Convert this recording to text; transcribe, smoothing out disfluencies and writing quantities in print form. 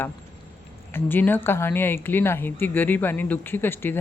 जिनं कहाणी ऐकली नाही ती गरीब आणि दुःखी कष्टी झाली.